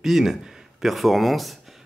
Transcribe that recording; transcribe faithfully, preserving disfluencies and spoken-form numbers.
Pin Performance.